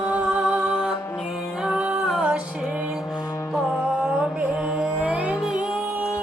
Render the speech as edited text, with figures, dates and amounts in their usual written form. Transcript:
স্বপ্নে আসে কবে।